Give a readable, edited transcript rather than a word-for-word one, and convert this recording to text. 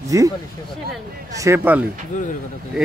জি, Shefali.